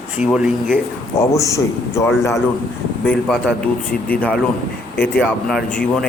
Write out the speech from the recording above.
শিবলিঙ্গে অবশ্যই জল ঢালুন, বেলপাতা দুধ সিদ্ধি ঢালুন। এতে আপনার জীবনে।